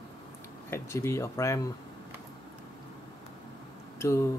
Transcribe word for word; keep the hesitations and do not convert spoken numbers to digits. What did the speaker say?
eight G B of RAM, two.